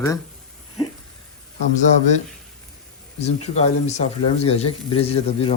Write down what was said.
Hamza abi, bizim Türk aile misafirlerimiz gelecek. Brezilya'da bir.